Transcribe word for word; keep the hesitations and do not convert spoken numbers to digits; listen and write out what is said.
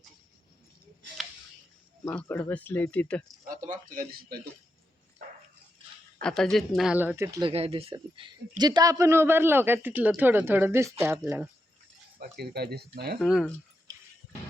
माकड बसले तिथं. आता मागचं काय दिसत नाही तो. आता जिथनं आलो तिथलं काय दिसत नाही. जिथं आपण उभारलो का तिथलं थोडं थोडं दिसतंय आपल्याला. बाकी काय दिसत नाही हं? हं.